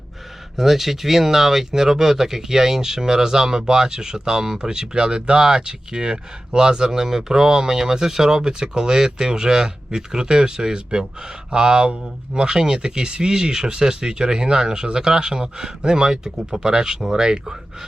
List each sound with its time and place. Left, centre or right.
0.5 s speech: centre